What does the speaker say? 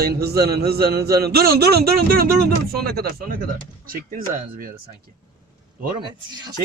Hızlanın, hızlanın, hızlanın. Durun, durun, durun, durun, durun, durun. Sonuna kadar, sonuna kadar. Çektiniz ayağınızı bir ara sanki. Doğru mu? Evet.